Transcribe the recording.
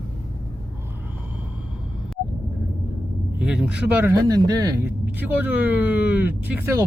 이게 지금 출발을 했는데 찍어줄 찍새가.